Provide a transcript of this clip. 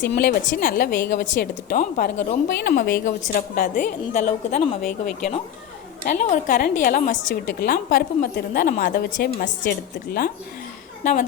சிம்மிலே வச்சு நல்லா வேக வச்சு எடுத்துட்டோம். பாருங்கள், ரொம்பயும் நம்ம வேக வச்சிடக்கூடாது. இந்த அளவுக்கு தான் நம்ம வேக வைக்கணும். நல்லா ஒரு கரண்டியெல்லாம் மசிச்சு விட்டுக்கலாம். பருப்பு மத்து இருந்தால் நம்ம அதை வச்சே மசிச்சு எடுத்துக்கலாம். நான் வந்து